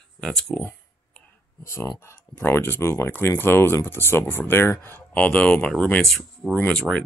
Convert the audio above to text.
That's cool. So I'll probably just move my clean clothes and put the subwoofer there. Although my roommate's room is right